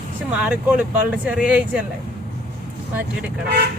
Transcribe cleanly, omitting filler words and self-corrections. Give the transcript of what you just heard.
പക്ഷെ മാറിക്കോളും, ഇപ്പൊ അവളുടെ ചെറിയ ഏജ് അല്ലേ, മാറ്റിയെടുക്കണം.